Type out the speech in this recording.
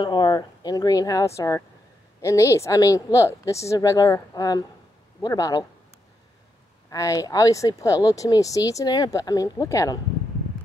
Or in a greenhouse or in these. I mean, look, this is a regular water bottle. I obviously put a little too many seeds in there, but I mean, look at them.